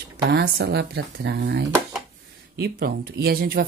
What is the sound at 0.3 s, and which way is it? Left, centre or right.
Speech, right.